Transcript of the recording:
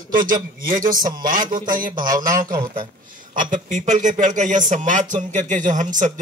तो जब ये जो संवाद होता है, ये भावनाओं का होता है। अब पीपल के पेड़ का यह संवाद सुन करके जो हम सब।